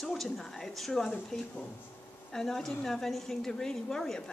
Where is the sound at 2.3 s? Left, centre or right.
Centre.